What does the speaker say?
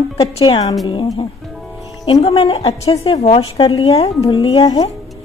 कच्चे आम लिए हैं। इनको मैंने अच्छे से वॉश कर लिया है, धुल लिया है।